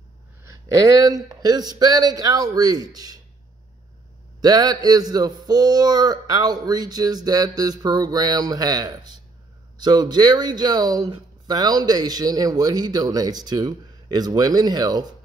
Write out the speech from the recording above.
And Hispanic outreach. That is the four outreaches that this program has. So Jerry Jones Foundation and what he donates to is women health.